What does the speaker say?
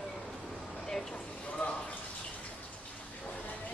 They're trying.